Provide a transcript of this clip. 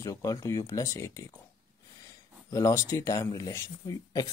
Equal to u plus at گوٚو۔ Velocity time relation گوٚو۔